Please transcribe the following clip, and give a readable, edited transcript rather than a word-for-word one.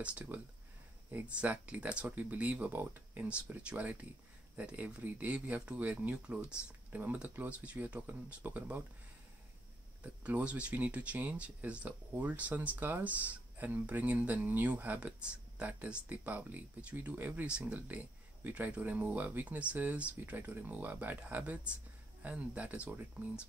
Festival. Exactly, that's what we believe about in spirituality, that every day we have to wear new clothes. Remember the clothes which we have spoken about? The clothes which we need to change is the old sanskars and bring in the new habits. That is Deepavali, which we do every single day. We try to remove our weaknesses, we try to remove our bad habits, and that is what it means.